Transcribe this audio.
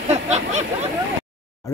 Aro.